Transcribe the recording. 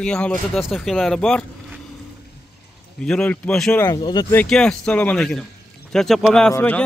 Holatda dastavkalari bor. Videorolikni boshlayveramiz. Ozodbek aka, assalomu alaykum. Charchab qolmayapsizmi aka?